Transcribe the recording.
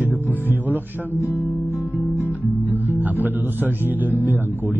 De poursuivre leur chant, empreints de nostalgie et de mélancolie.